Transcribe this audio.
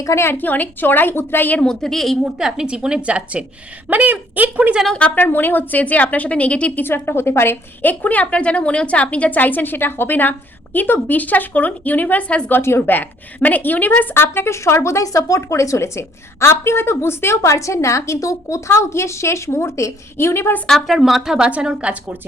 যেখানে আর কি অনেক চড়াই উতরাইয়ের মধ্যে দিয়ে এই মুহূর্তে আপনি জীবনে যাচ্ছেন। মানে এক্ষুনি যেন আপনার মনে হচ্ছে যে আপনার সাথে নেগেটিভ কিছু একটা হতে পারে, এক্ষুনি আপনার যেন মনে হচ্ছে আপনি যা চাইছেন সেটা হবে না, কিন্তু বিশ্বাস করুন, universe has got your back. মানে ইউনিভার্স আপনাকে সর্বদাই সাপোর্ট করে চলেছে। আপনি হয়তো বুঝতেও পারছেন না, কিন্তু কোথাও গিয়ে শেষ মুহূর্তে ইউনিভার্স আপনার মাথা বাঁচানোর কাজ করছে।